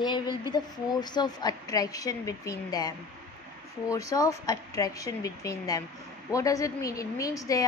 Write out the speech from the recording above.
There will be the force of attraction between them. Force of attraction between them. What does it mean? It means they